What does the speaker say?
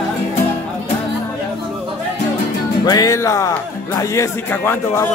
Fue la Jessica, ¿cuánto va?